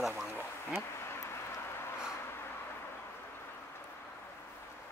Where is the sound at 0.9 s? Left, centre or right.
Left.